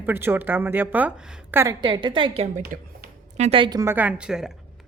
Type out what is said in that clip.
പിടിച്ചു കൊടുത്താൽ മതി. അപ്പോൾ കറക്റ്റായിട്ട് തയ്ക്കാൻ പറ്റും. ഞാൻ തയ്ക്കുമ്പോൾ കാണിച്ചു തരാം.